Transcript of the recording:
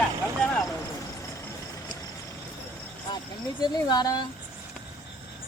આઠમની કેટલી વાર?